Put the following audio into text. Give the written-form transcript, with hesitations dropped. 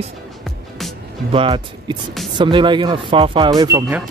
But it's something like, you know, far, far away from here.